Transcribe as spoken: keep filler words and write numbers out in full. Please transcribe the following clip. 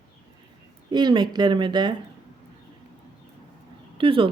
İlmeklerimi de düz